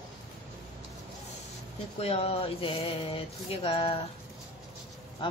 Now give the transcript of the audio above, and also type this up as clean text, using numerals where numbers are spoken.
됐고요. 이제 두 개가.